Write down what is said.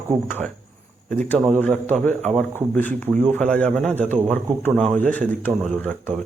Cooked হয়, এদিকটা নজর রাখতে হবে। আবার খুব বেশি পুড়িয়েও ফেলা যাবে না, যাতে ওভার কুকডও না হয়ে যায়, সেদিকটাও নজর রাখতে হবে।